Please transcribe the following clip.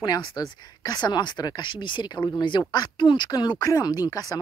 Astăzi, casa noastră, ca și Biserica lui Dumnezeu, atunci când lucrăm din casa